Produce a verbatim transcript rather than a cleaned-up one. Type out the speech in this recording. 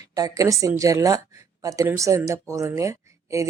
டக்குன்னு செஞ்சிடலாம். பத்து நிமிஷம் இருந்தால் போதுங்க. இது.